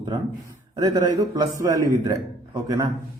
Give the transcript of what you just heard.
ಅದೇ ಥರ ಇದು ಪ್ಲಸ್ ವ್ಯಾಲ್ಯೂ ಇದ್ರೆ, ಓಕೆನಾ?